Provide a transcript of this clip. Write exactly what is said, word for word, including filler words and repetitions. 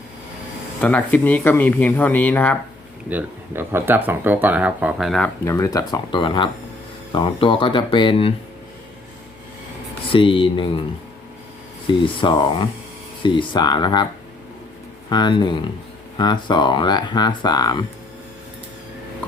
สำหรับคลิปนี้ก็มีเพียงเท่านี้นะครับ เดี๋ยวเดี๋ยวขอจับ สอง ตัวก่อนนะครับ ขออภัยนะครับยังไม่ได้จับ สอง ตัวนะครับ สอง ตัวก็จะเป็น สี่ หนึ่ง สี่ สอง สี่ สาม นะครับ ห้า หนึ่ง ห้า สอง และ ห้า สาม